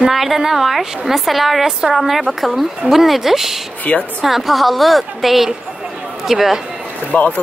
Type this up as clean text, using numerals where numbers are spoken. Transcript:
Nerede ne var? Mesela restoranlara bakalım. Bu nedir? Fiyat? Ha, pahalı değil gibi. Balta.